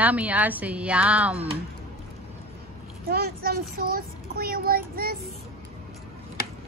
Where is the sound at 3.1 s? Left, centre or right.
Right.